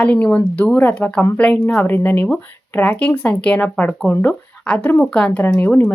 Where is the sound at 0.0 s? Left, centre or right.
Centre.